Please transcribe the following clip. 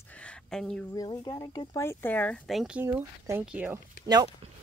And you really got a good bite there. Thank you. Thank you. Nope.